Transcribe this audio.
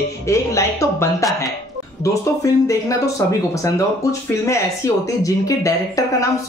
एक लाइक तो बनता है। दोस्तों फिल्म देखना तो सभी को पसंद है और कुछ फिल्में ऐसी होती हैं जिनके डायरेक्टर का नाम।